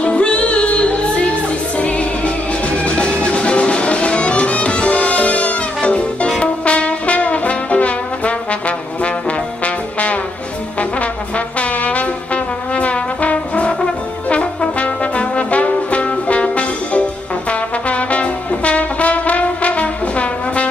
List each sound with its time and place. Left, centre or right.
0.0 s music: left
6.4 s brass instrument: left
9.9 s music: left
10.8 s trombone: left
14.3 s brass instrument: left